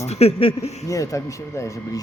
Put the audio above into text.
Nie, tak mi się wydaje, że byliśmy.